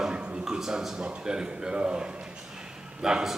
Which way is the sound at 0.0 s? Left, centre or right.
Centre.